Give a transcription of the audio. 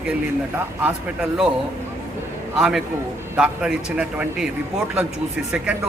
వెళ్ళిందట. హాస్పిటల్లో ఆమెకు డాక్టర్ ఇచ్చినటువంటి రిపోర్ట్లను చూసి సెకండ్